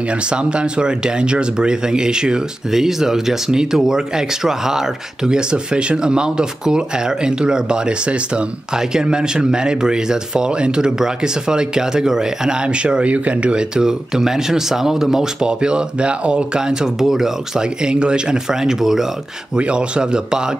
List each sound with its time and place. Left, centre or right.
0.3 s speech: right
12.6 s speech: right; by 15.2 s centre
15.4 s speech: right
17.0 s speech: centre
17.8 s speech: right
18.5 s speech: centre
19.5 s speech: right